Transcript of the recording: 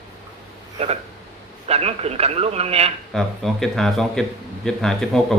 แล้วก็กันมันขึ้นกันมันลงน้ำเนี่ย ครับ275 27 75 76ก็